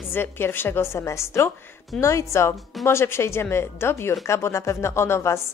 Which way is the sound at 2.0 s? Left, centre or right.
Left.